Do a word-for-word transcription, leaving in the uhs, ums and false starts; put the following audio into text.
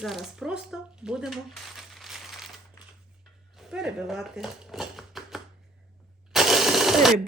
Зараз просто будемо перебивати.